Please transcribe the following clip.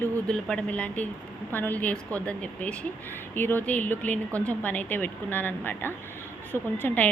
ఇల్లు దులపడం ఇలాంటి పనులు చేసుకోవద్దని చెప్పేసి ఈరోజే ఇల్లు క్లీన్ కొంచెం పని అయితే పెట్టుకున్నాను అనమాట. సో కొంచెం టైం.